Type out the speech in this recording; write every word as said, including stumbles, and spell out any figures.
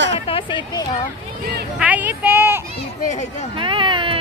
Ito si Ipe, oh. Hi, Ipe! Ipe, hi ka. Hi!